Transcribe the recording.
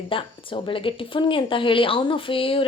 So ಬೆಳಗ್ಗೆ ಟಿಫನ್ಗೆ ಅಂತ ಹೇಳಿ ಅವನು ಫೇವ್ರೆಟ್.